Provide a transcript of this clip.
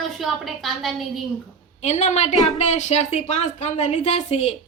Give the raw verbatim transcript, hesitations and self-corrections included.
બનાવશું આપણે કાંદાની રિંગ. એના માટે આપણે ચારથી પાંચ કાંદા લીધા છે.